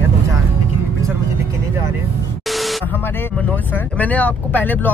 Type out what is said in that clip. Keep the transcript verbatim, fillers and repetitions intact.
हैं दो चार, लेकिन विपिन सर मुझे लेके नहीं जा रहे हैं। हमारे मनोज सर, मैंने आपको पहले ब्लॉग।